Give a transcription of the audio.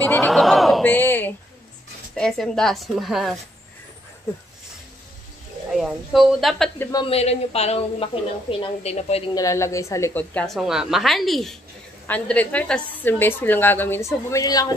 Binili ko kagabi sa SM Dasma. Ayan. So, dapat, di ba, meron yung parang makinang-kinang din na pwedeng nalalagay sa likod. Kaso nga, mahal eh. 105, tas yung best lang gagamitin. So, bumili lang ako.